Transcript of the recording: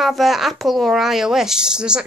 Apple or iOS, there's